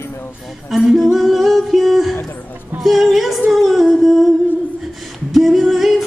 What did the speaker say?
I know I love you, there is no other. Baby, life.